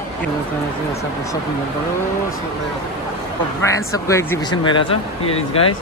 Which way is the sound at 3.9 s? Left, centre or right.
Centre.